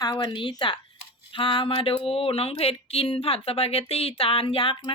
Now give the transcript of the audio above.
วันนี้จะ พามาดูน้องเพชรกินผัดสปาเกตตี้จานยักษ์นะ